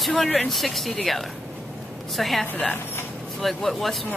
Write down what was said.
260 together. So half of that. So like what, less than